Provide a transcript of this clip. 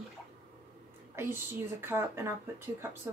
I used to use a cup, and I put 2 cups of